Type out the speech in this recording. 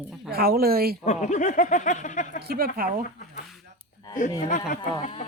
เผาเลย คิดว่าเผา นี่นะคะก็